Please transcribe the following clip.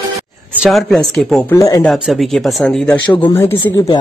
Star plus के popular and आप सभी के पसंदीदा शो गुम है किसी के प्यार।